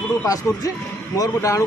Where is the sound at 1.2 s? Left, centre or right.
Left.